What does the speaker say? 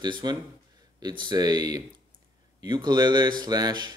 This one, it's a ukulele slash